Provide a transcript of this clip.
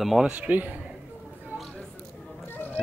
The monastery.